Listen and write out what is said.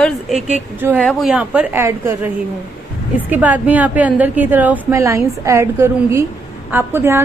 एक एक जो है वो यहाँ पर ऐड कर रही हूँ। इसके बाद में यहाँ पे अंदर की तरफ मैं लाइंस ऐड करूंगी। आपको ध्यान